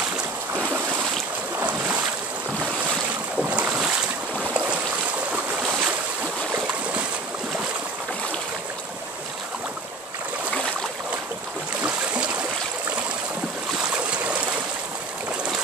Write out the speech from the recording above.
(no speech)